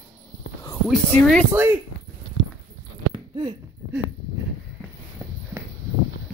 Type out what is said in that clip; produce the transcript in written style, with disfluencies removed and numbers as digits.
Wait, seriously?